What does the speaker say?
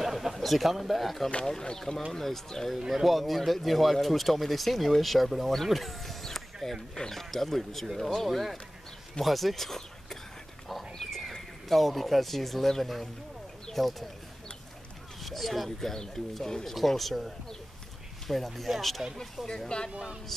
Is he coming back? I come out and I let him know. Well, you know who's told me they seen you is Charbonneau and Reuter. And Dudley was here every week. Was he? Oh my God, all the time. Oh, because he's living in Hilton. So you got him doing games here. Closer, right on the edge type. Yeah.